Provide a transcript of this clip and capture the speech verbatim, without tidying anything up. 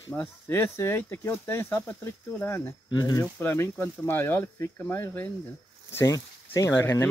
Mas esse jeito aqui eu tenho só para triturar, né? Uhum. Aí eu, pra mim, quanto maior fica, mais rende, né? Sim, sim, ela rende.